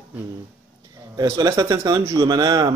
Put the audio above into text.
Suala sa tsena tsikandza ndjuwe mana